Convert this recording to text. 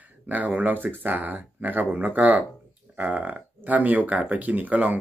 นะครับผมลองศึกษานะครับผมแล้วก็ ถ้ามีโอกาสไปคลินิกก็ลอง